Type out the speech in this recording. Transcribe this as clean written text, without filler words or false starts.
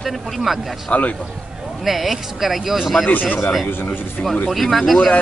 Ήταν πολύ μάγκας. Άλλο είπα. Ναι, έχεις τον Καραγκιόζη. Θα απαντήσω τον Καραγκιόζη, εννοείς τις φιγούρες. Λοιπόν, πολύ μάγκας.